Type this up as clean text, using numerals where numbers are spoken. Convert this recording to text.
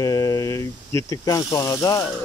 Gittikten sonra da.